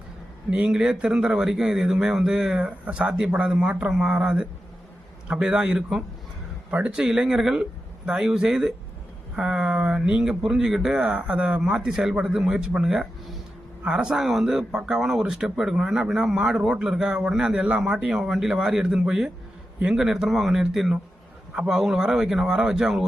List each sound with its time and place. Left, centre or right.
0.5 s speech: centre